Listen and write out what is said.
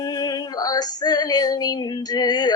வாசலில் நின்று.